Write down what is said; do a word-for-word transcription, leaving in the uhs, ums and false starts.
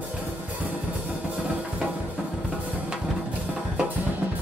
(no speech)